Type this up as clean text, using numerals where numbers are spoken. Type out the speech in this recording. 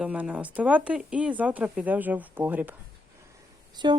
У мене остивати і завтра піде вже в погріб. Все.